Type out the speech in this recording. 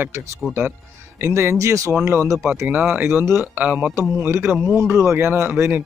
Electric scooter. இந்த NGS 1ல் வந்து பார்த்தீங்கன்னா இது வந்து மொத்தம் இருக்கிற மூன்று வகையான வேரியன்ட்.